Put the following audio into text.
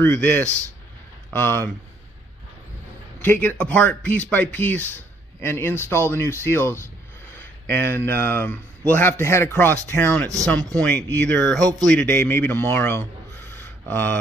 Through this, take it apart piece by piece and install the new seals. And we'll have to head across town at some point, either hopefully today, maybe tomorrow.